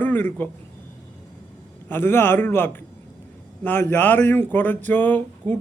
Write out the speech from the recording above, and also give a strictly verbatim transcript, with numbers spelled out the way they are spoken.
இருக்கும். அதுதான் அருள் வாக்கு. நான் யாரையும் குறைச்சோ கூ.